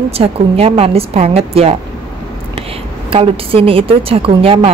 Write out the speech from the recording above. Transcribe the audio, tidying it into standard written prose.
Jagungnya manis banget ya. Kalau di sini itu jagungnya